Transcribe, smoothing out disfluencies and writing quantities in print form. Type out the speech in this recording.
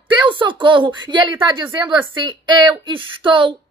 Teu socorro. E ele está dizendo assim: eu estou